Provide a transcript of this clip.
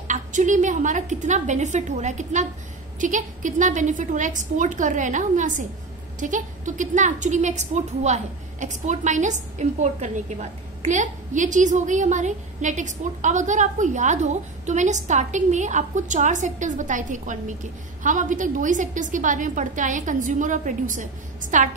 Actually में हमारा कितना बेनिफिट हो रहा है, कितना, ठीक है, कितना बेनिफिट हो रहा है, एक्सपोर्ट कर रहे हैं ना हम यहाँ से, ठीक है, तो कितना एक्चुअली में एक्सपोर्ट हुआ है, export minus import करने के बाद। क्लियर? ये चीज हो गई हमारे नेट एक्सपोर्ट। अब अगर आपको याद हो तो मैंने स्टार्टिंग में आपको 4 सेक्टर्स बताए थे इकोनॉमी के। हम अभी तक 2 ही सेक्टर्स के बारे में पढ़ते आए हैं, कंज्यूमर और प्रोड्यूसर। स्टार्टिंग।